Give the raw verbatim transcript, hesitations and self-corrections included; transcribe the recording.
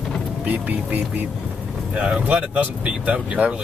Beep, beep, beep, beep. Yeah, I'm glad it doesn't beep. That would get really